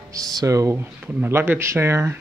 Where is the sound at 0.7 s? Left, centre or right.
Right.